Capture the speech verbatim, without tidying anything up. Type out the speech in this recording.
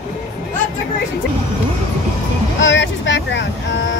Up, decoration. Oh, that's just background. Uh,